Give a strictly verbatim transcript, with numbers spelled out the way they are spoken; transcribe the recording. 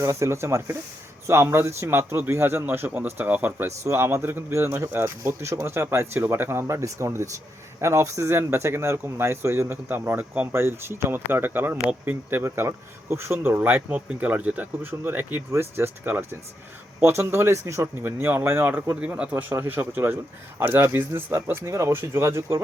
টাকা সেল হচ্ছে মার্কেটে। সো আমরা দিচ্ছি মাত্র দুই হাজার নয়শো পঞ্চাশ টাকা offer price. So আমাদের কিন্তু দুই হাজার নয়শো বত্রিশশো পঞ্চাশ টাকা প্রাইস ছিল, বাট এখন আমরা ডিসকাউন্ট দিচ্ছি। এখন অফ সিজন, বেচা কেনা এরকম নাই, সো এই জন্য কিন্তু আমরা অনেক কম প্রাইস দিচ্ছি। চমৎকার একটা colour, mauve pink টাইপের কালার, খুব সুন্দর light mauve pink colour যেটা, খুবই সুন্দর। একই dress, just colour change. পছন্দ হলে স্ক্রিনশট নেবেন, নিয়ে অনলাইনে অর্ডার করে দিবেন অথবা সরাসরি শপে চলে আসবেন। আর যারা বিজনেস পারপাস নেবেন, অবশ্যই যোগাযোগ করবেন।